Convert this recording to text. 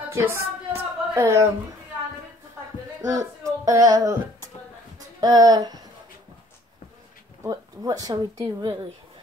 Just what shall we do really?